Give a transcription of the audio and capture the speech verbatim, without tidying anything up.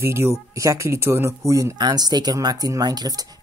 Video ga ik jullie tonen hoe je een aansteker maakt in Minecraft.